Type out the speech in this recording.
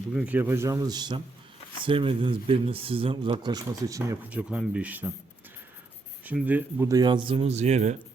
Bugünkü yapacağımız işlem sevmediğiniz birinin sizden uzaklaşması için yapılacak olan bir işlem. Şimdi burada yazdığımız yere